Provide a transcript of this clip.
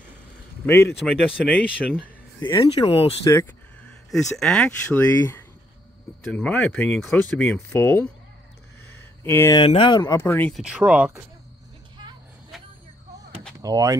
Made it to my destination. The engine oil stick is actually, in my opinion, close to being full. And now that I'm up underneath the truck, oh, I